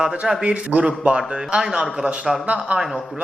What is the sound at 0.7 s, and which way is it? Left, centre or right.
Speech, right.